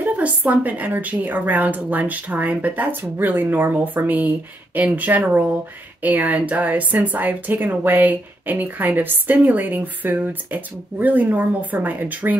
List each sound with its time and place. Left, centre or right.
0.0 s speech: right